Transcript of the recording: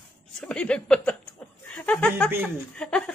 Sabay nagpatato. Bilbil.